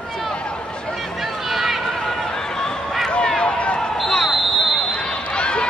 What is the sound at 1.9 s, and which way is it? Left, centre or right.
Chatter, centre.